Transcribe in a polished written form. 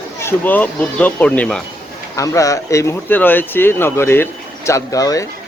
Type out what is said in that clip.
শুভ বুদ্ধ পূর্ণিমা। আমরা এই মুহূর্তে রয়েছি নগরীর চাঁদগাঁওয়ে।